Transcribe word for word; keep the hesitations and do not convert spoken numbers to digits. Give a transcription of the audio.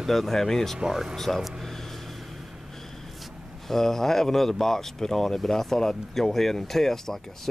It doesn't have any spark. So uh, I have another box put on it, but I thought I'd go ahead and test, like I said.